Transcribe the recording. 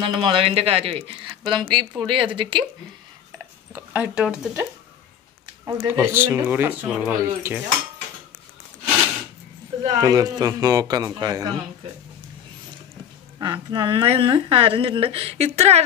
മുളകിന്റെ കാര്യമായി. അപ്പോൾ നമുക്ക് ഈ പുളി അതിലേക്ക് ഇട്ട് കൊടുത്തിട്ട് കുറച്ചും കൂടി വെള്ളം ഒഴിക്കുക. നോക്കാം നമുക്ക്. ആ, അപ്പം നന്നായി ഒന്ന് അരഞ്ഞിട്ടുണ്ട്. ഇത്ര.